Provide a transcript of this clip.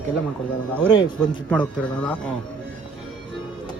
ಎಲ್ಲ ಮಾಡ್ಕೊಡ್ತಾರಲ್ಲ, ಅವರೇ ಬಂದು ಫಿಟ್ ಮಾಡಿ ಹೋಗ್ತಾರಲ್ಲ. ಹ್ಞೂ.